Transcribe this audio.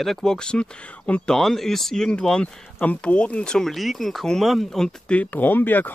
Weitergewachsen und dann ist irgendwann am Boden zum Liegen gekommen und die Brombeere.